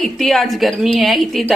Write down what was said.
इतनी आज गर्मी है, इतनी।